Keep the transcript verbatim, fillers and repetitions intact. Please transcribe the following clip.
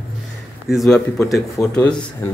This is where people take photos and.